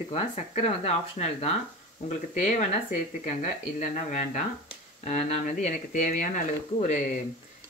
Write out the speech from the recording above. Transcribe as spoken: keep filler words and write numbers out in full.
சர்க்கரை வந்து ஆப்ஷனல் தான், உங்களுக்கு தேவைன்னா சேர்த்துக்கங்க, இல்லைன்னா வேண்டாம். நான் வந்து எனக்கு தேவையான அளவுக்கு ஒரு